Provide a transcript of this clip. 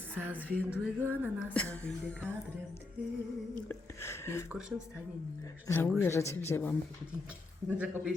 Zwiędłego ananasa wyjdę kadrem ty. Jest w gorszym stanie niż Żałuję, że cię wzięłam. Żałuję.